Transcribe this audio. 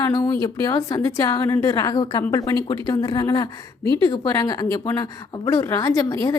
அனுவும் எப்படியாவது சந்திச்சு ஆகணுன்ட்டு ராகவ கம்பல் பண்ணி கூட்டிகிட்டு வந்துடுறாங்களா. வீட்டுக்கு போகிறாங்க. அங்கே போனால் அவ்வளோ ராஜ மரியாதை.